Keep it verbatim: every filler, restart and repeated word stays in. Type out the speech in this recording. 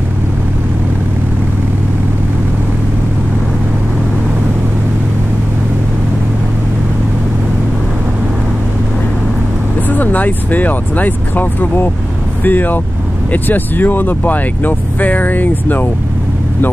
This is a nice feel. It's a nice, comfortable feel. It's just you on the bike. No fairings, no, no.